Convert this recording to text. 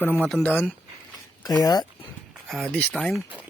Pa ng mga tandaan. Kaya, this time,